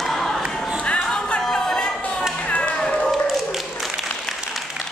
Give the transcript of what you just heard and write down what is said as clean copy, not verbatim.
ห้อง control ด้านบนค่ะ